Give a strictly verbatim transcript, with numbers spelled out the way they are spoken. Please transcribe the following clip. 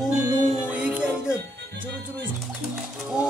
Oh no, ये क्या इधर? चलो चलो। ओ।